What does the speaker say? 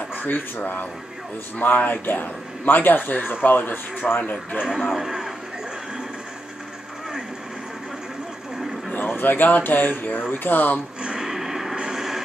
Creature out is my guess. My guess is they're probably just trying to get him out. El Gigante, here we come.